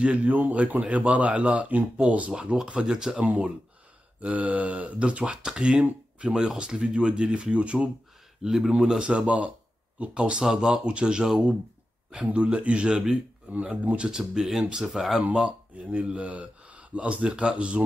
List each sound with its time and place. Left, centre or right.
0.0 s speech: right
2.3 s speech: right
4.2 s speech: right
8.4 s speech: centre
8.7 s speech: centre
9.1 s speech: right
10.3 s speech: centre
13.5 s speech: right
14.1 s speech: centre
15.7 s speech: right